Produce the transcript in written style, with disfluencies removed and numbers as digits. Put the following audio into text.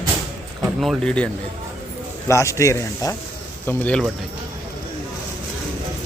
Kurnool DD అండి. Last year అంట, 9,000 పడ్డాయి.